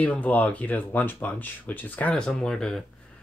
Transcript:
Vlog, he does Lunch Bunch, which is kind of similar to